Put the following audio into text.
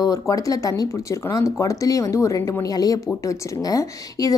ஒரு குடத்துல தண்ணி பிடிச்சிருக்கோன்னா அந்த குடத்துலேயே வந்து ஒரு 2-3 இலையை போட்டு வச்சுருங்க. இது.